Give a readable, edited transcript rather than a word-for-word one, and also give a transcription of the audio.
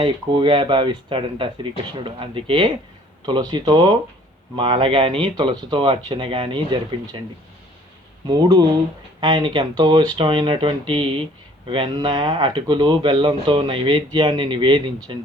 ఎక్కువగా భావిస్తాడంట శ్రీకృష్ణుడు. అందుకే తులసితో మాల కానీ తులసితో అర్చన కానీ జరిపించండి. 3, ఆయనకి ఎంతో ఇష్టమైనటువంటి వెన్న, అటుకులు, బెల్లంతో నైవేద్యాన్ని నివేదించండి.